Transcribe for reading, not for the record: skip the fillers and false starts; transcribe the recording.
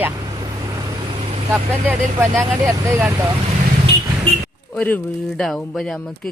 കപ്പന്റെ ഇടയിൽ പൊന്നാങ്കണ്ണി എത്ര കണ്ടോ. ഒരു വീടാവുമ്പോൾ നമുക്ക്.